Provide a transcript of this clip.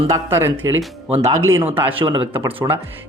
ಒಂದಾಗ್ತಾರೆ ಅಂತ ಹೇಳಿ, ಒಂದಾಗ್ಲಿ ಎನ್ನುವಂಥ ಆಶಯವನ್ನು ವ್ಯಕ್ತಪಡಿಸೋಣ.